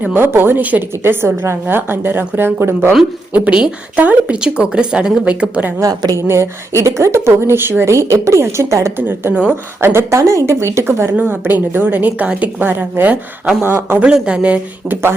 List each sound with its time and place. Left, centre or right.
0.0 s speech: right
3.3 s a woman's voice: right
5.8 s a woman's voice: right
6.1 s speech: right
9.0 s speech: right
9.3 s a woman's voice: right
9.8 s speech: right
11.2 s a woman's voice: right
13.6 s speech: right
14.0 s a woman's voice: centre